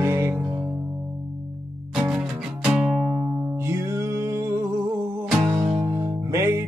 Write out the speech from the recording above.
You made